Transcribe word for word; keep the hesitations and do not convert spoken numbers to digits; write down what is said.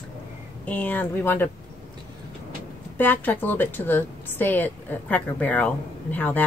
And we wanted to backtrack a little bit to the stay at, at Cracker Barrel and how that.